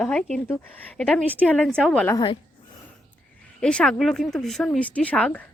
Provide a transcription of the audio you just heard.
হয়, কিন্তু এটা মিষ্টি হেলেঞ্চাও বলা হয়। এই শাকগুলো কিন্তু ভীষণ মিষ্টি শাক।